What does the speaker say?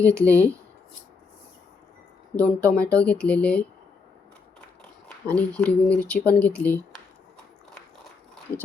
घेतले, 2 टोमॅटो घेतलेले आणि हिरवी मिरची पण घेतली.